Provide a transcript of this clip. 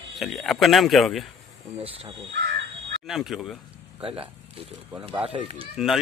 चलिए, आपका नाम क्या हो गया? उमेश ठाकुर। नाम क्या हो गया? कैला कोनो बात है कि? नल।